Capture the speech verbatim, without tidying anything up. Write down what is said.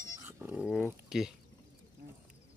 Oke.